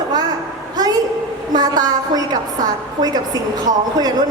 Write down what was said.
ว่าเฮ้ยมาตาคุยกับสัตว์ คุยกับสิ่งของคุยกับนู่น